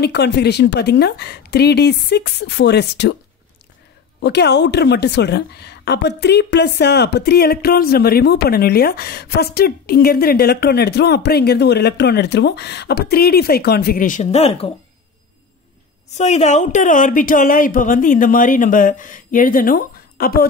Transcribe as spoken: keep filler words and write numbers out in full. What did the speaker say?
Configuration பார்த்தீங்கன்னா three d six four s two. Okay, outer மட்டும் சொல்கிறேன். அப்போ த்ரீ ப்ளஸ்ஸா, அப்போ த்ரீ எலக்ட்ரான்ஸ் நம்ம ரிமூவ் பண்ணணும் இல்லையா? ஃபஸ்ட்டு இங்கேருந்து ரெண்டு எலக்ட்ரான் எடுத்துருவோம், அப்புறம் இங்கேருந்து ஒரு எலக்ட்ரான் எடுத்துருவோம். அப்போ three D five configuration தான் இருக்கும். ஸோ இது அவுட்டர் ஆர்பிட்டாலாக இப்போ வந்து இந்த மாதிரி நம்ம எழுதணும். அப்போ.